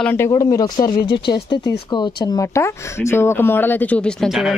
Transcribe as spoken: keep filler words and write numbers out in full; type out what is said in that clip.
కావాలంటే కూడా మీరు ఒకసారి విజిట్ చేస్తే తీసుకోవచ్చు అనమాట. సో ఒక మోడల్ అయితే చూపిస్తాను చూడండి.